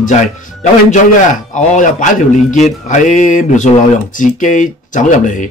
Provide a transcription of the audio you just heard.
制。有興趣嘅，我又擺條連結喺描述內容，自己走入嚟。